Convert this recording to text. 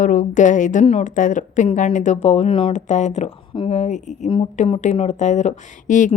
ಅವರು ಇದನ್ನು ನೋಡ್ತಾಯಿದ್ರು, ಪಿಂಗಾಣಿದು ಬೌಲ್ ನೋಡ್ತಾಯಿದ್ರು, ಮುಟ್ಟಿ ಮುಟ್ಟಿ ನೋಡ್ತಾಯಿದ್ರು. ಈಗ.